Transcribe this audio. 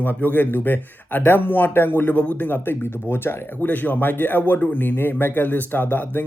ကပြောခဲ့လို့ပဲအဒမ်မွာတန်ကိုလီဗာပူးအသင်းကသိပ်ပြီးသဘောကျတယ်အခုလက်ရှိမှာ Michael Edward တို့အနေနဲ့ Michael Lister သာအသင်း